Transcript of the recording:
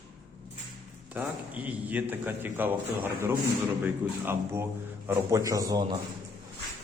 Так, і є така цікава, хто гардеробну зробив якусь або робоча зона.